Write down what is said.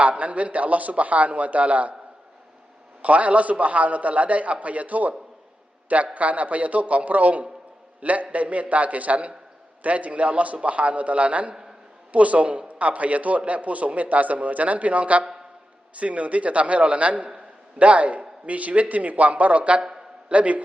าปนั้นเว้นแต่อัลลอฮฺซุบฮานะฮูวะตะอาลา ขอให้อัลลอฮฺซุบฮานะฮูวะตะอาลาได้อภัยโทษ จากการอภัยโทษของพระองค์ และได้เมตตาแก่ฉันแท้จริงแล้วอัลลอฮฺซุบฮานะฮูวะตะอาลานั้น ผู้ทรงอภัยโทษและผู้ทรงเมตตาเสมอฉะนั้นพี่น้องครับ สิ่งหนึ่งที่จะทำให้เราเหล่านั้นได้มีชีวิตที่มีความบารอกัตและมี